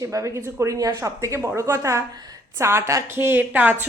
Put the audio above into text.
সেভাবে কিছু করিনি। আর সব থেকে বড় কথা, চাটা খেয়ে টাচ।